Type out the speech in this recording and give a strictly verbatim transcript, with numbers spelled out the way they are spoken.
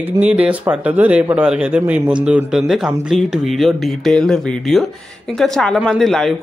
ఎన్ని డేస్ పట్టదు, రేపటి వరకు అయితే మీ ముందు ఉంటుంది complete video, detailed video. ఇంకా చాలామంది లైవ్.